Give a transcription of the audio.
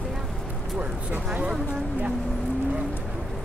Where, somewhere? Yeah.